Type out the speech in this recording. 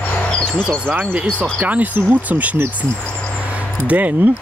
Ich muss auch sagen, der ist auch gar nicht so gut zum Schnitzen. Denn